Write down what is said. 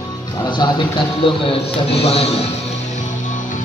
Para sa ating tatlong sagupaan.